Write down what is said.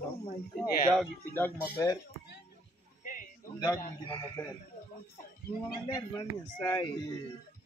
Idag maber. Idag ngima maber. Ngima maler mar Nyasaye.